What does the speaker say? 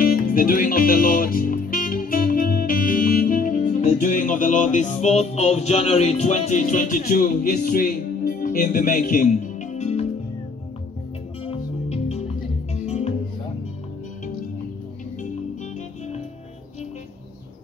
It's the doing of the Lord. The doing of the Lord this 4th of January 2022. History in the making.